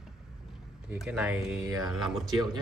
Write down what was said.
Thì cái này là 1 triệu nhé.